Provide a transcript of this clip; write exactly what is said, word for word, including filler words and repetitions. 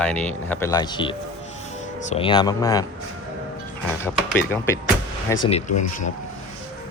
ลายนี้นะครับเป็นลายขีด สวยงามมากๆอ่าครับปิดก็ต้องปิดให้สนิทด้วยนะครับ